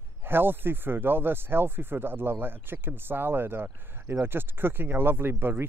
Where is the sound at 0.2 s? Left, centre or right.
Right.